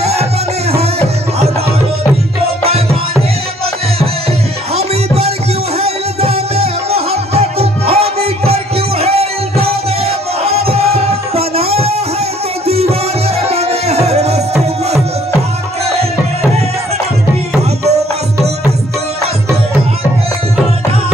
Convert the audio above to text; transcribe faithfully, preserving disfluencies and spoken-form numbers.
बने हैं, हजारों दिल को पैमाने बने हैं। हम ही पर क्यों है इल्ज़ाम मोहब्बत, हम ही पर क्यों है इल्ज़ाम मोहब्बत, बनाया है तो दीवाने बने हैं। मस्त मस्त।